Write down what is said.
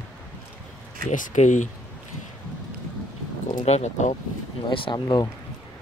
Jet ski cũng rất là tốt, mới sắm luôn.